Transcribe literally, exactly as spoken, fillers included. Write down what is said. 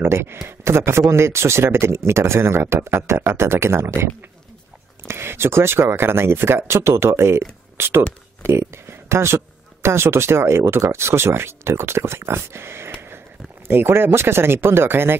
ので、ただパソコンでちょっと調べてみたらそういうのがあった、あった、あっただけなので、ちょっと詳しくはわからないんですが、ちょっと音、えー、ちょっと、えー、短所、短所としては、えー、音が少し悪いということでございます。えー、これはもしかしたら日本では買えない。